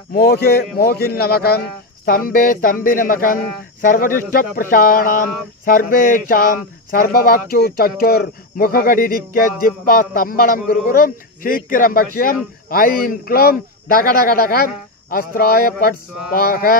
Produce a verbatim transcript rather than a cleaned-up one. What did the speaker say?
மோகே மோகின் நமகம் ஸ்தம்பே ஸ்தம்பி நமகம் சர்வதிஷ்ட பிரசாணாம் சர்வேஷாம் சர்வவாக்ஷு சச்சோர் முககடிடிக்க ஜிப்பா ஸ்தம்பனம் குரு குரு சீக்கிரம் பக்ஷ்யம் ஐம் க்ளோம் டக டக டக அஸ்திராய பட் ஸ்வாக.